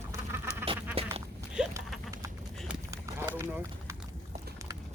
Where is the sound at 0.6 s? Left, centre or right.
Centre.